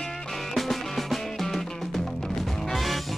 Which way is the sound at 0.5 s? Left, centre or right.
Centre.